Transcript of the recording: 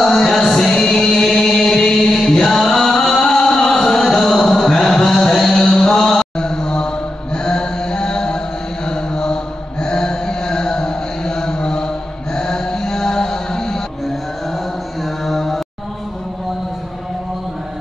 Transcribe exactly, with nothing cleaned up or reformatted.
يا سيدي يا مخدوم عبد القادر. لا إله إلا الله، لا إله إلا الله، لا إله إلا الله.